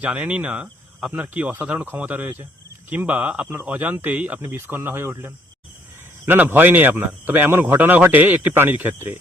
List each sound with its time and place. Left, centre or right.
0.0 s speech: centre
4.4 s speech: right